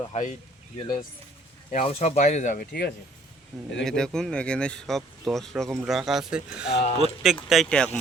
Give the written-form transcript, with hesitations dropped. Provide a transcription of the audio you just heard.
Height গেলেস এই আম সব বাইরে যাবে, ঠিক আছে? এই দেখুন, এখানে সব 10 রকম রাখা আছে, প্রত্যেকটাই ট্যাগ।